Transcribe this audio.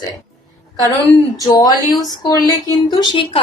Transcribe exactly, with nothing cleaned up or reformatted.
কারণ জল ইউজ করলে কিন্তু সেই।